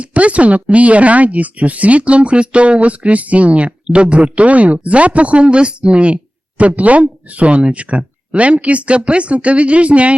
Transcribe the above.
Писанок віє радістю, світлом Христового Воскресіння, добротою, запахом весни, теплом сонечка. Лемківська писанка відрізняється.